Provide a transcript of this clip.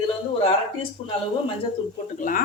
இதில் வந்து ஒரு அரை டீஸ்பூன் அளவு மஞ்சள்தூள் போட்டுக்கலாம்.